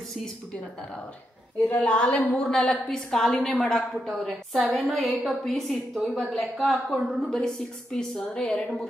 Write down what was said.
ಸೀಸ್ಬಿಟ್ಟಿರೋ ಥರ ಅವ್ರೆ. ಇದ್ರಲ್ಲಿ ಆಲೆ 3-4 ಪೀಸ್ ಖಾಲಿನೇ ಮಾಡಾಕ್ಬಿಟ್ಟವ್ರೆ. 7 8 ಪೀಸ್ ಇತ್ತು, ಇವಾಗ ಲೆಕ್ಕ ಹಾಕೊಂಡ್ರು ಬರೀ 6 ಪೀಸ್, ಅಂದ್ರೆ 2-3.